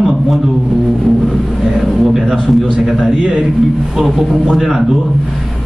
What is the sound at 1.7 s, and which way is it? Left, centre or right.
A man's voice, centre.